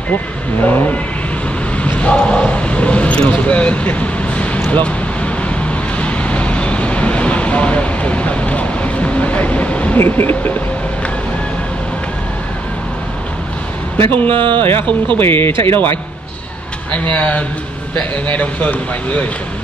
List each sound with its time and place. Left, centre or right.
0.7 s speech: left
2.0 s speech: left
4.6 s vehicle: left
9.9 s speech: left
14.1 s speech: left
14.7 s speech: left
16.9 s speech: left